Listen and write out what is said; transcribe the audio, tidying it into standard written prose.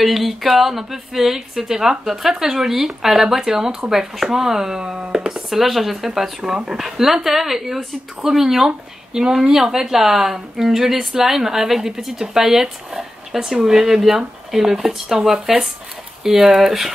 Licorne, un peu féerique, etc. Très très jolie. Ah, la boîte est vraiment trop belle, franchement, celle-là je la jetterai pas, tu vois. L'intérieur est aussi trop mignon. Ils m'ont mis en fait une gelée slime avec des petites paillettes. Je sais pas si vous verrez bien. Et le petit envoi presse. Et